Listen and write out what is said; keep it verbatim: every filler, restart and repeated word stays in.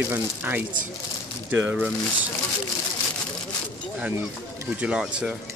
Given eight dirhams, and would you like to?